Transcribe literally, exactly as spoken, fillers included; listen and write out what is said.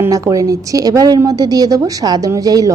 রান্না করে নিচ্ছি। এবার এর মধ্যে দিয়ে দেবো স্বাদ অনুযায়ী।